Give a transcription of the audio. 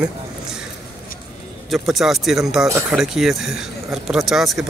जो 50 तीरंदाज खड़े किए थे और 50 के।